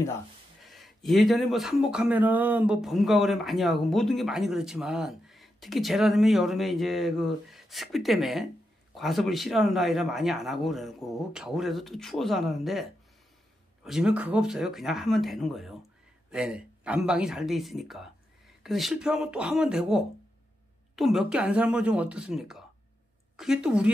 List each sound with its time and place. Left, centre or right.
0.7 s speech: centre
13.8 s speech: centre